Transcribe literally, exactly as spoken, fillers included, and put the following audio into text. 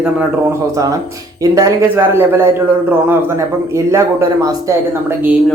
നമ്മുടെ drone house ആണ്. എന്തായാലും ഗൈസ്, വേറെ ലെവലായിട്ടുള്ള ഒരു ഡ്രോൺ ഹൗസ് തന്നെ. അപ്പം എല്ലാ കൂട്ടുകാരും മസ്റ്റായിട്ട് നമ്മുടെ ഗെയിമിൽ.